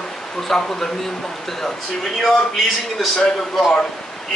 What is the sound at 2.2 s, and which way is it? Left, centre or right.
Speech, centre.